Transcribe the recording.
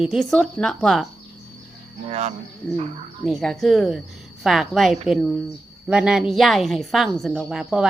ที่สุดเนาะพ่อ แม่น นี่ก็คือฝากไว้เป็นวรรณนิยายให้ฟังซั่นดอกว่าเพราะว่า